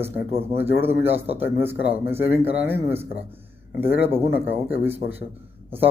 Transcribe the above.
नेटवर्थमध्ये जेवढं तुम्ही जास्त आता इन्व्हेस्ट कराल, म्हणजे सेव्हिंग करा आणि इन्व्हेस्ट करा आणि त्याच्याकडे बघू नका. ओके, 20 वर्ष असा.